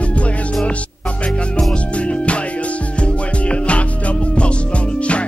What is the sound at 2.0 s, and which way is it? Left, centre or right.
Music, left.